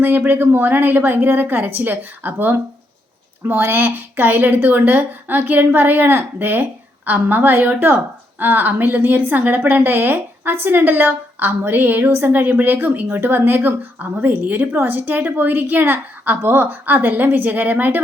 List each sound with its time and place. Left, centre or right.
0.0 s a woman's voice: right